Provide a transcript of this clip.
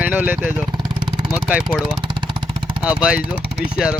એનો લેતે જો મકાઈ ફોડવા. આ ભાઈ જો બિચારો.